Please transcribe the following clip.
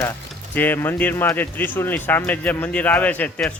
જે મંદિરમાં જે ત્રિશુલની સામે જે મંદિર આવે છે તે.